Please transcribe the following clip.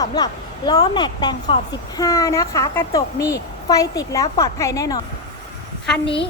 สำหรับล้อแม็กแต่งขอบ 15 นะคะ กระจกมีไฟติดแล้วปลอดภัยแน่นอน คันนี้